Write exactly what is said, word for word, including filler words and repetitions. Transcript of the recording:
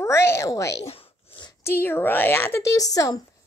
Really? Do you really have to do some